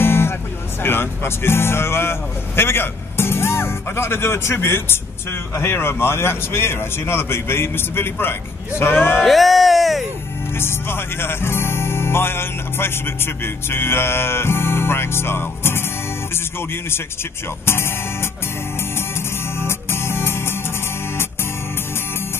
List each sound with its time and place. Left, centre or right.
0.0 s music: left
0.8 s speech: left
5.5 s music: left
9.2 s speech: centre
10.6 s music: left
17.6 s music: left
19.6 s music: left